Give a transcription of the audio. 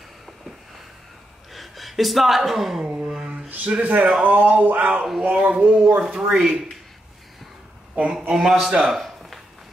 It's not. Oh, so this had an all-out war, World War III on my stuff.